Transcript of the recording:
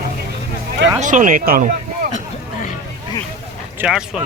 491, 400.